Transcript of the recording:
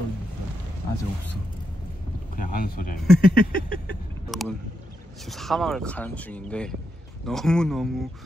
아직 없어. 그냥 하는 소리야. 여러분, 지금 사막을 가는 중인데 너무너무.